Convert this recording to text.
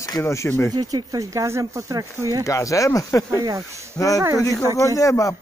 Nosimy. Dzieci ktoś gazem potraktuje. Gazem? A jak? No, tu nikogo nie ma.